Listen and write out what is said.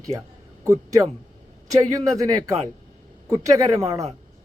കുറ്റം ചെയ്യുന്നതിനേക്കാൾ കുറ്റകരമാണ്.